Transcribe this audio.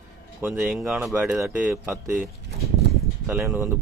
கொஞ்சம் யங்கான பேர்டு ஏதாட்டு பார்த்து தலைவனுக்கு வந்து.